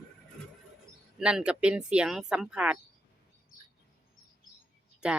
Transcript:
นั่นก็เป็นเสียงสัมภาษณ์ จา